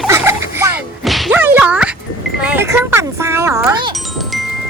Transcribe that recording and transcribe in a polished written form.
ใหญ่เหรอ ไม่ เป็นเครื่องปั่นทรายเหรอ